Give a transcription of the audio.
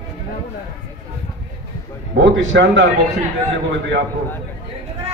बहुत ही शानदार बॉक्सिंग देखने को मिल रही है आपको।